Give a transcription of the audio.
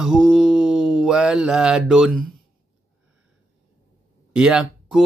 Waladun. Yakul.